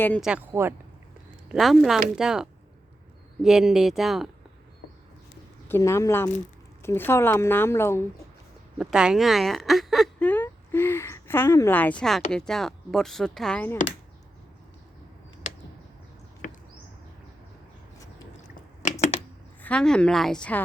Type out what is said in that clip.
ย็นจากขวด ลำลำเจ้า เย็นดีเจ้า กิ๋นน้ำลำ กิ๋นข้าวลำน้ำลง บ่ต๋ายง่ายอะ ค้างแหมหลายฉากอยู่เจ้า บทสุดท้ายเนี่ย ค้างแหมหลายฉาก